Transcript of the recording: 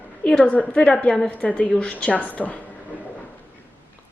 I wyrabiamy wtedy już ciasto.